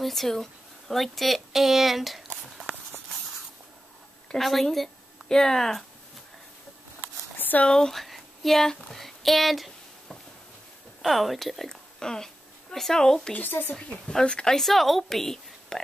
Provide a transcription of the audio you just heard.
Me too. I liked it, and I liked it. Yeah. So, yeah, and oh, I saw Opie. Just disappeared. I saw Opie, but.